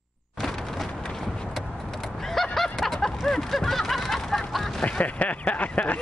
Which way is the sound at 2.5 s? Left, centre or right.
Centre.